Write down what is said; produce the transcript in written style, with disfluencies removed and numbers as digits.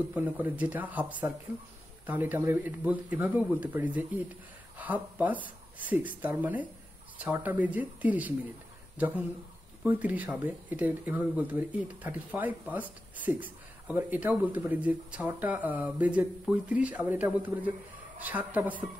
উৎপন্ন করে যেটা হাফ সার্কেল। তাহলে এটা আমরা এভাবেও বলতে পারি যে ইট 6:30, তার মানে 6টা বেজে 30 মিনিট। যখন 35 হবে, এটা এভাবে বলতে পারি ইট 35 past 6। আবার এটাও বলতে পারি যে 6টা বেজে 35, আবার এটা বলতে পারি যে 7টা বাজতে।